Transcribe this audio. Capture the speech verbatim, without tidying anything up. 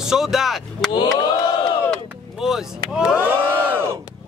Soldado! Uou! Moze! Uou!